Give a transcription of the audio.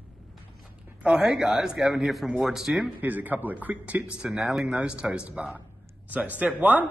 Oh, hey guys, Gavin here from Ward's Gym. Here's a couple of quick tips to nailing those toes to bar. So step one,